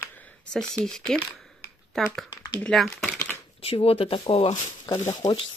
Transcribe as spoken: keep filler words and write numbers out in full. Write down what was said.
Сосиски. Так, для чего-то такого, когда хочется.